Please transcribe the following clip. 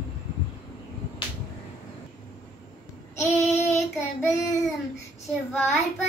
एकबिल्वं शिवार्पणम्।